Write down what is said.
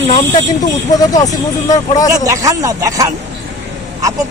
নামটা কিন্তু উদ্বোধকে অসিত মজুমদার করা আছে। দেখান না, দেখান।